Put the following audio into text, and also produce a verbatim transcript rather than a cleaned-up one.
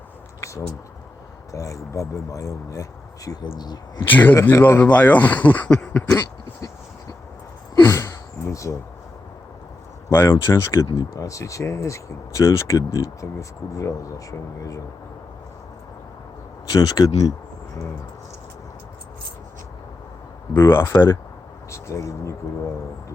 Są tak jak baby mają, nie? Ciche dni. Ciche dni baby mają? No co? Mają ciężkie dni. Znaczy ciężkie. No. Ciężkie dni. To mnie wkurwiało zawsze, mówię, że Ciężkie dni. No, Były afery. Cztery dni, kurwa.